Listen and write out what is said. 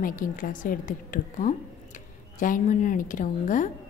Making கிளாஸும் எடுத்துக்கிட்டு இருக்கோம். ஜாயின் பண்ண நினைக்கிறவங்க.